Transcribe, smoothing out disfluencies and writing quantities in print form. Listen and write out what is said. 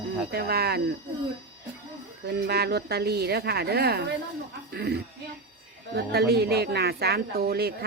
แต่ว่า เพิ่นว่าลอตเตอรี่เด้อค่ะ เด้อ ลอตเตอรี่เลขหน้าสามตัวเลข